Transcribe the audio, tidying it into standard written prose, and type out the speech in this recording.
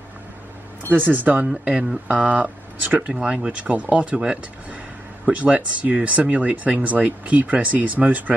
This is done in a scripting language called AutoIt, which lets you simulate things like key presses, mouse